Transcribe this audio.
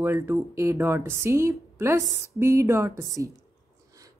Equal to A dot C plus B dot C.